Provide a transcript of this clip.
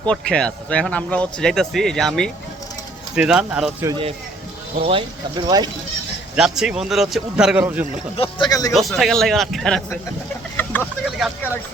কট খেয়ে আছে। তো এখন আমরা হচ্ছে যাইতাছি, এই যে আমি, সেদান আর হচ্ছে ওই যে বড় ভাই সাব্বির ভাই যাচ্ছি বন্ধুরা হচ্ছে উদ্ধার করার জন্য। 10 টাকা লেগে। 10 টাকার লাগে আটকে রাখছে। 10 টাকা লেগে আটকে রাখছে।